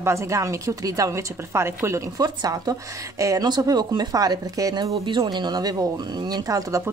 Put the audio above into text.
Base gummy che utilizzavo invece per fare quello rinforzato. Non sapevo come fare perché ne avevo bisogno e non avevo nient'altro da poter.